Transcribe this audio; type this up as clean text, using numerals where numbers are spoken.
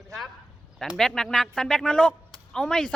ซันแบ็กหนักๆซันแบ็กนรก เอาไม่